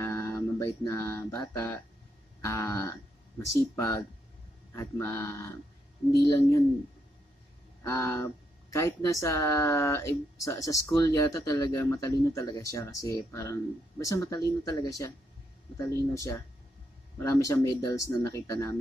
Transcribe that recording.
Mabait na bata, masipag, at hindi lang yun, kahit na sa school yata talaga matalino talaga siya kasi parang basta matalino talaga siya. Matalino siya. Marami siyang medals na nakita namin.